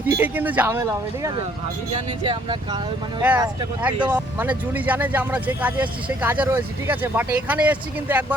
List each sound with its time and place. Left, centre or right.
0.1 s speech: centre
3.2 s speech: centre